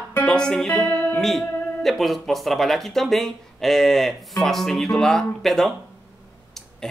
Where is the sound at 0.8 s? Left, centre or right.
Left.